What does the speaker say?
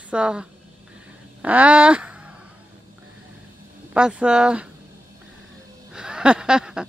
Pasa. Ah. Pasa.